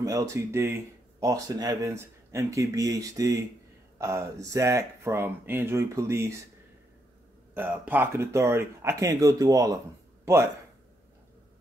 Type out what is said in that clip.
LTD, Austin Evans, MKBHD, Zach from Android Police, Pocket Authority. I can't go through all of them, but